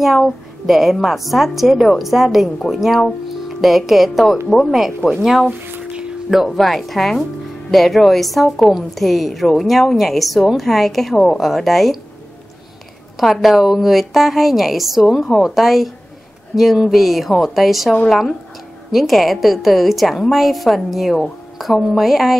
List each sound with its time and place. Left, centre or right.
0.0 s a woman's voice: centre
5.8 s a sound: centre
6.3 s a woman's voice: centre
13.2 s a woman's voice: centre